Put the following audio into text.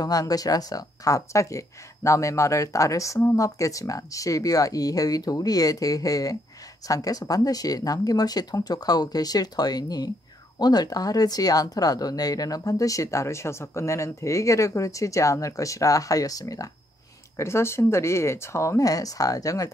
정한 것이라서 갑자기 남의 말을 따를 수는 없겠지만 시비와 이해의 도리에 대해 상께서 반드시 남김없이 통촉하고 계실 터이니 오늘 따르지 않더라도 내일에는 반드시 따르셔서 끝내는 대결을 그르치지 않을 것이라 하였습니다. 그래서 신들이 처음에 사정을